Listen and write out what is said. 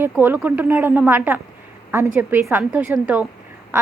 కోలుకుంటున్నాడన్నమాట అని చెప్పి సంతోషంతో.